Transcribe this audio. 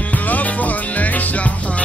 Love for nation.